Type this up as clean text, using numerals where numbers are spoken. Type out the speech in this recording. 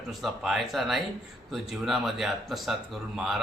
नुसता पाहायचा नाही, तो जीवनामध्ये आत्मसात करून महाराज.